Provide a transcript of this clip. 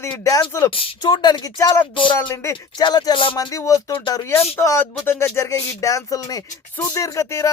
ఈ డ్యాన్సులు చూడడానికి చాలా దూరాల నుండి చాలా చాలా మంది వస్తుంటారు. ఎంతో అద్భుతంగా జరిగే ఈ డ్యాన్సుల్ని సుదీర్ఘ తీరా.